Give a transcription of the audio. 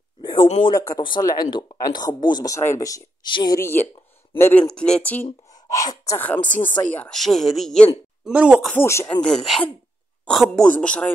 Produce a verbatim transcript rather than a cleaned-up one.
الحمولة كتوصل لعنده عند خبوز بشراي البشير شهريا ما بين ثلاثين حتى خمسين سيارة شهريا. ما نوقفوش عند هذا الحد. خبوز بشراي.